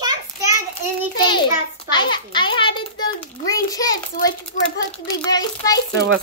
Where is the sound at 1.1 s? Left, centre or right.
Centre.